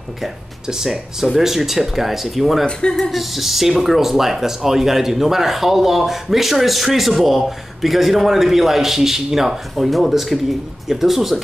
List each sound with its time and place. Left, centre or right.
0.2 s speech: centre
2.6 s speech: centre
3.0 s speech: centre